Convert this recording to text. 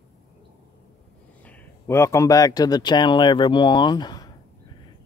Welcome back to the channel, everyone.